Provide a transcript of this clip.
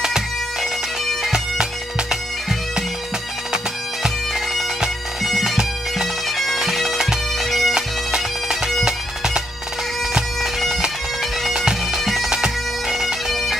(no speech)